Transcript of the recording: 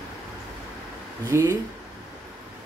ये।